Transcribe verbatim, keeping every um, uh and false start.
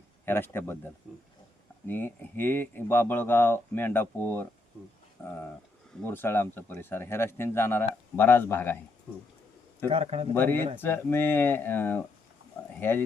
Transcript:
ह्या रस्त्याबद्दल. आणि हे बाबळगाव, मेंढापूर, अं, गुरसाळा आमचा परिसर, ह्या रस्त्याने जाणारा बराच भाग आहे. तर बरीच मी अं, ह्या.